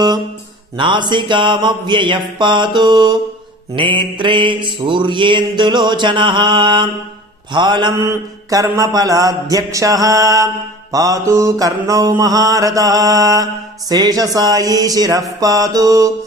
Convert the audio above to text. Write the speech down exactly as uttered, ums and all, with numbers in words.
नासिकामव्ययः पातु नेत्रे सूर्येन्दुलोचनः। फालं कर्मफलाध्यक्षः पातु कर्णौ महारथः। शेषसायी शिरः पातु।